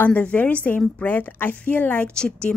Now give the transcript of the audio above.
On the very same breath, I feel like Chidimma